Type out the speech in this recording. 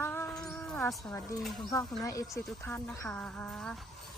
สวัสดีคุณพ่อคุณแม่ FC ทุกท่านนะคะ